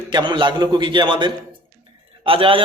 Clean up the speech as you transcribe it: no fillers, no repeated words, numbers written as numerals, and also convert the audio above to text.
কেমন লাগলো কুকিকে আমাদের। আর যারা।